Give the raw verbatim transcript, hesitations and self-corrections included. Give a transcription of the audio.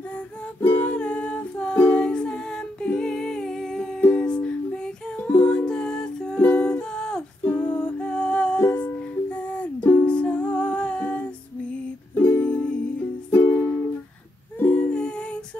And the butterflies and bees, we can wander through the forest and do so as we please. Living so.